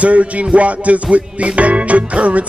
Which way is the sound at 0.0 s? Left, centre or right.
Right.